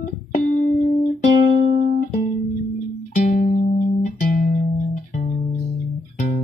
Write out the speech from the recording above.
(no speech)